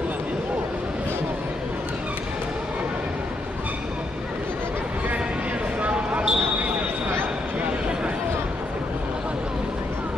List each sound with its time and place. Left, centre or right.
5.8 s basketball bounce: right